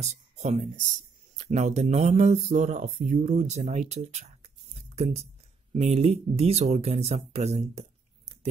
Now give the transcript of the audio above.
Hominis. Now the normal flora of urogenital tract, mainly these organisms are present.